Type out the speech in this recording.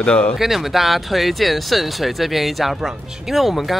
的，跟你们大家推荐圣水这边一家 brunch，因为我们刚